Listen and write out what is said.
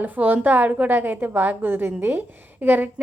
ఫోన్తో ఆడుకోవడానికి అయితే బాగా కుదిరింది. ఇక రిటర్న్.